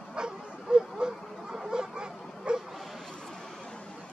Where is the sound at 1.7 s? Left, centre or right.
Right.